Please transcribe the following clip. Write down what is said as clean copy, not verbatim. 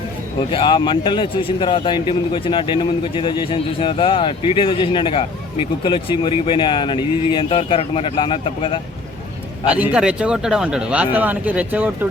Okay, ఆ మంటల్ని చూసిన తర్వాత ఇంటి ముందుకు వచ్చిన డెన్ను ముందుకు వచ్చి ఏదో చేసిన చూసిన తర్వాత ట్వీట్ ఏదో చేసినాడుగా, మీ కుక్కలు వచ్చి మురిగిపోయినా అని. ఇది ఎంతవరకు కరెక్ట్ మరి? అట్లా అన్నది తప్పు కదా. అది ఇంకా రెచ్చగొట్టడం అంటాడు. వాస్తవానికి రెచ్చగొట్టుడు.